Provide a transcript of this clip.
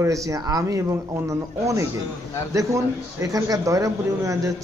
করেছি আমি এবং অন্যান্য অনেকেই। দেখুন এখানকার দয়রামপুর ইউনিয়ন যে